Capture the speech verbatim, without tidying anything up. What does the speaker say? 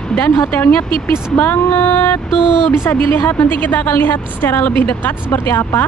Dan hotelnya tipis banget tuh, bisa dilihat, nanti kita akan lihat secara lebih dekat seperti apa.